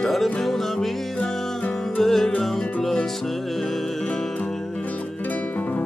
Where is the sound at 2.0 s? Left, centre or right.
Centre.